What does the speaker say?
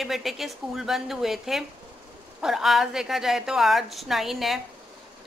बेटे के स्कूल बंद हुए थे और आज देखा जाए तो आज 9 है।